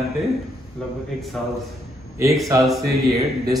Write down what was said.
पे? लगभग एक साल से। एक साल से ये डिस्क।